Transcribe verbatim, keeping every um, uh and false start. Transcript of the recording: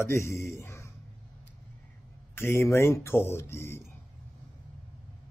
Qiimayntoodii.